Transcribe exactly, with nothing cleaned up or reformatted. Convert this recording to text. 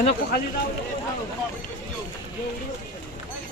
नको खाली जाऊ.